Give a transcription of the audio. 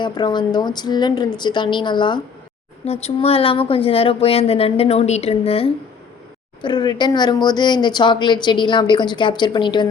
அப்புறம் வந்தோம். சில்லுன்னு இருந்துச்சு தண்ணி நல்லா. நான் சும்மா இல்லாமல் கொஞ்ச நேரம் போய் அந்த நண்டை நோண்டிகிட்டு இருந்தேன். அப்புறம் ரிட்டன் வரும்போது இந்த சாக்லேட் செடியெலாம் அப்படியே கொஞ்சம் கேப்சர் பண்ணிட்டு வந்தேன்.